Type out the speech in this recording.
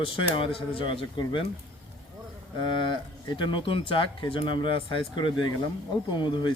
অবশ্যই আমাদের সাথে যোগাযোগ করবেন। এটা নতুন চাক, এই জন্য আমরা সাইজ করে দিয়ে গেলাম, অল্প মধু হয়েছে।